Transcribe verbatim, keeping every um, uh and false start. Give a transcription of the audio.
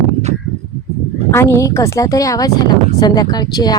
आणि कसला तरी आवाज झाला. संध्याकाळचे.